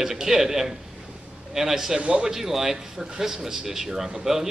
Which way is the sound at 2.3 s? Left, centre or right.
Centre.